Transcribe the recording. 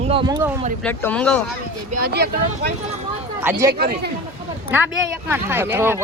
મંગાવો મંગાવો, અમારી પ્લેટ તો મંગાવો. હજી એક કરી. ના, બે એકમાં જ થાય.